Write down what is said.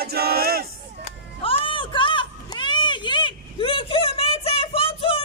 Halka değil, hükümete fatura.